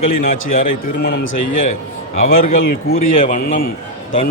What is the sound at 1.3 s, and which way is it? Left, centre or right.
Speech, left.